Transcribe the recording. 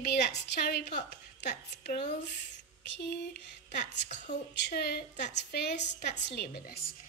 That's Cherry Pop, that's Bros Q, that's Culture, that's Fierce, that's Luminous.